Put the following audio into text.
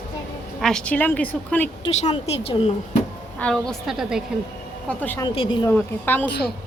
আসছিলাম কিছুক্ষণ একটু শান্তির জন্য, আর অবস্থাটা দেখেন কত শান্তি দিল আমাকে। পামুসো।